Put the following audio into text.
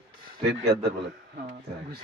Train के अंदर मतलब। हाँ।